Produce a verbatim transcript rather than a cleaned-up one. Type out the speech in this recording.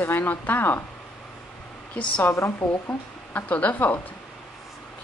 Você vai notar, ó, que sobra um pouco a toda volta.